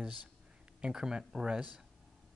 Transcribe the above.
Is increment res.